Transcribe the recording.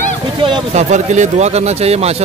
सफ़र के लिए दुआ करना चाहिए। माशा।